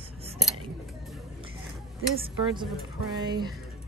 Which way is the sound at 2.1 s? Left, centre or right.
Centre.